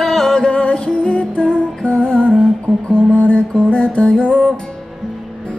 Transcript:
がいたからここまで来れたよ。